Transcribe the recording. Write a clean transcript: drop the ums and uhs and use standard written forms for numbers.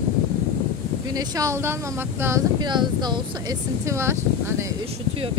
Güneşe aldanmamak lazım. Biraz da olsa esinti var. Hani üşütüyor.